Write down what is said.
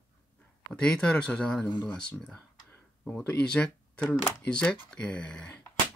데이터를 저장하는 용도 같습니다. 이것도 eject를 eject, 예.